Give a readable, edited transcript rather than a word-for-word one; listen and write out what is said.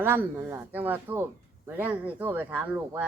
ลำนั่นล่ะจังว่าโทรมาแรงสิโทรไปถามลูกว่า